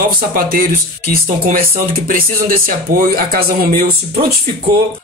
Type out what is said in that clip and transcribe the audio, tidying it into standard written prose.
Novos sapateiros que estão começando, que precisam desse apoio. A Casa Romeu se prontificou.